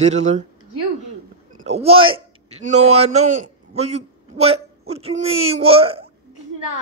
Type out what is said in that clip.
Diddler? You do. What? No, I don't. Bro, you what? What you mean? What? Nah.